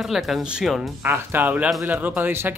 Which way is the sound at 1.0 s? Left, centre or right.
Right.